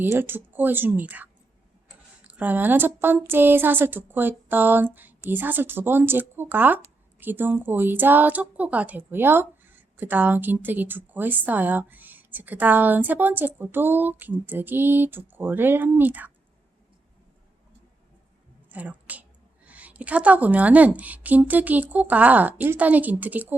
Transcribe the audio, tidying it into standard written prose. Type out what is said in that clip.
두 코 해줍니다. 그러면은 첫 번째 사슬 두 코 했던 이 사슬 두 번째 코가 비둔코이자 첫 코가 되고요. 그 다음 긴뜨기 두 코 했어요. 그 다음 세 번째 코도 긴뜨기 두 코를 합니다. 자, 이렇게 하다 보면은 긴뜨기 코가 1단의 긴뜨기.